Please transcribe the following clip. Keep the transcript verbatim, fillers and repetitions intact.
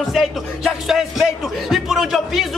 Conceito, já que isso é respeito, e por onde eu piso.